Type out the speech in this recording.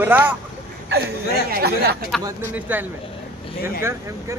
મજનૂની style में એમ કર, એમ કર.